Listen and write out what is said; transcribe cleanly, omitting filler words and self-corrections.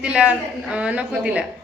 तिला नको तिला.